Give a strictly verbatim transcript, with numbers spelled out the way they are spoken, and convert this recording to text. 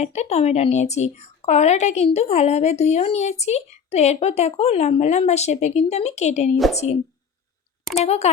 একটা টমেটো নিয়েছি। করলাটা কিন্তু ভালোভাবে ধুয়েও নিয়েছি। তো এরপর দেখো লম্বা লম্বা শেপে কিন্তু আমি কেটে নিচ্ছি। দেখো।